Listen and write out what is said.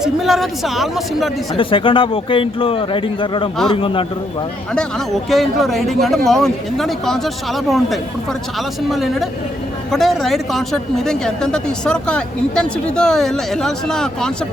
సిమిలర్గా తీసారు, almost similar తీసారు. అంటే సెకండ్ హాఫ్ ఒకే ఇంట్లో రైడింగ్ జరగడం బోరింగ్ ఉంది అంటారు బాగా. అంటే అన్న ఒకే ఇంట్లో రైడింగ్ అంటే బాగుంది, ఎందుకంటే ఈ కాన్సెప్ట్స్ చాలా బాగుంటాయి. ఇప్పుడు ఫర్ చాలా సినిమాలు ఏంటంటే ఒకటే రైడ్ కాన్సెప్ట్ మీద ఇంకెంతెంత తీస్తారో ఒక ఇంటెన్సిటీతో వెళ్ళాల్సిన కాన్సెప్ట్.